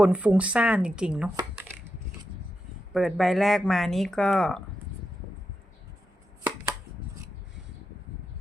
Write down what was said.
คนฟุ้งซ่านจริงๆเนาะ เปิดใบแรกมานี้ก็